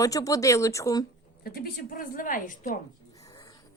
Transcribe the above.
Хочу бутилочку. Та тобі ще порозливаєш, Том.